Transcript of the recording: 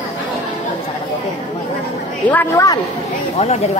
Iwan, Iwan. Ono jadi.